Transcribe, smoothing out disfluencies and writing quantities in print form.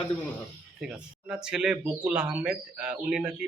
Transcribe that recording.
ঠিক আছে। আপনার ছেলে বকুল আহমেদ, উনি নাকি